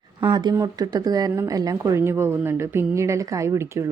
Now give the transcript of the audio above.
ആദ്യം മുട്ടിട്ടത് കാരണം എല്ലാം കൊഴിഞ്ഞു പോകുന്നുണ്ട്. പിന്നീടല്ലേ കായ് പിടിക്കുള്ളൂ.